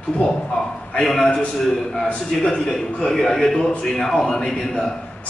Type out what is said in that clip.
突破啊。还有呢，就是世界各地的游客越来越多，所以呢，澳门那边的。